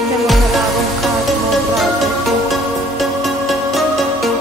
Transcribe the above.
Temozol aruncat, mă, bravo.